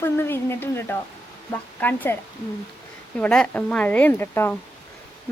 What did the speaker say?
ഇന്ന് വിരിഞ്ഞിട്ടുണ്ട് കേട്ടോ. വാ, കാണിച്ചു തരാം. ഇവിടെ മഴയുണ്ട് കേട്ടോ.